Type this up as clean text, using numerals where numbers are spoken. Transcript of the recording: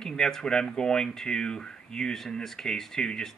That's what I'm going to use in this case too, just